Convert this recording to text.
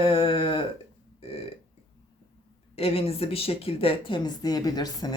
Evinizi bir şekilde temizleyebilirsiniz.